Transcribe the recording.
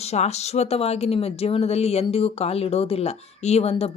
ಶಾಶ್ವತವಾಗಿ ನಿಮ್ಮ ಜೀವನದಲ್ಲಿ ಎಂದಿಗೂ ಕಾಲಿಡೋದಿಲ್ಲ. ಈ ಒಂದು.